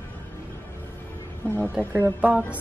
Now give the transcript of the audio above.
A little decorative box.